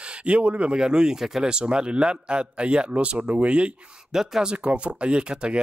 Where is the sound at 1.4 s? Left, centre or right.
Right.